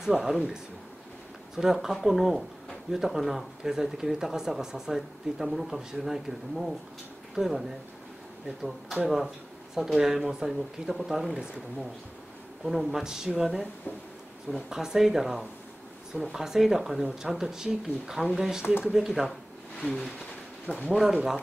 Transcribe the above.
はあるんですよ。それは過去の豊かな経済的な豊かさが支えていたものかもしれないけれども、例えばね、例えば佐藤弥右衛門さんにも聞いたことあるんですけども、この町衆はね、その稼いだらその稼いだ金をちゃんと地域に還元していくべきだっていう、なんかモラルがあ